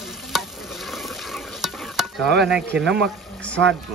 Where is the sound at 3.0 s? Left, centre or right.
Centre.